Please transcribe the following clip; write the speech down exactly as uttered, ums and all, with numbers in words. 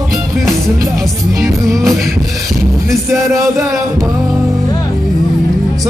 It's lost to you. And is that all that I want?